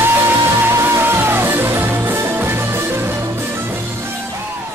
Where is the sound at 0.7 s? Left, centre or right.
Right.